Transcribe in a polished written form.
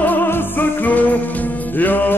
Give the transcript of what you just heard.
Za klub, ja.